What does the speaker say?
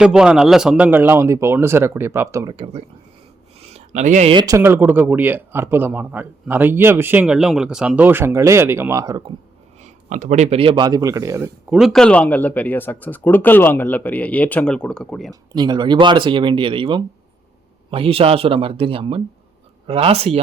விட்டு போன நல்ல சொந்தங்கள்லாம் வந்து இப்போ ஒன்று சேரக்கூடிய பிராப்தம் இருக்கிறது. நிறைய ஏற்றங்கள் கொடுக்கக்கூடிய அற்புதமான நாள். நிறைய விஷயங்களில் உங்களுக்கு சந்தோஷங்களே அதிகமாக இருக்கும். மற்றபடி பெரிய பாதிப்புகள் கிடையாது. குடுக்கல் வாங்கல்ல பெரிய சக்ஸஸ், குடுக்கல் வாங்கல்ல பெரிய ஏற்றங்கள் கொடுக்கக்கூடிய. நீங்கள் வழிபாடு செய்ய வேண்டிய தெய்வம் மகிஷாசுர மர்தினி அம்மன். ராசியா.